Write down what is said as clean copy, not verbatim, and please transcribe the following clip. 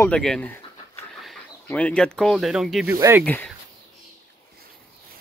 Cold again. When it get cold, they don't give you egg.